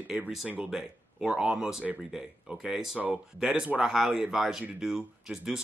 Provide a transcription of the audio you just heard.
every single day or almost every day, okay? So that is what I highly advise you to do. Just do